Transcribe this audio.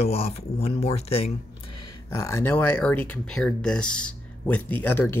Off one more thing. I know I already compared this with the other game.